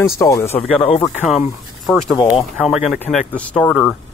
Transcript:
Install this. I've got to overcome, first of all, how am I going to connect the starter